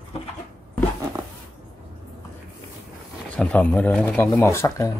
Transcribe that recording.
Sản phẩm nó có cái màu sắc.